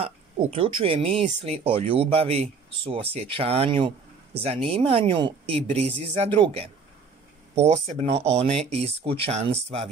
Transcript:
Uključuje misli o ljubavi, suosjećanju, zanimanju i brizi za druge, posebno one iz kućanstva.